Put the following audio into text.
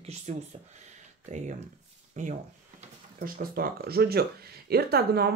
Išsiųsiu. Tai jo, kažkas tokio. Žodžiu, ir ta gnomo.